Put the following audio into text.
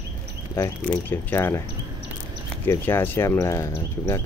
Đây, mình kiểm tra này, kiểm tra xem là chúng ta.